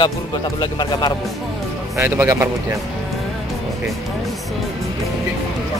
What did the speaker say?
Purba, satu lagi marga Marbun. Nah, itu marga Marbunnya. Oke.